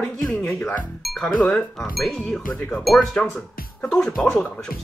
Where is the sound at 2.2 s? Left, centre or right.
Centre.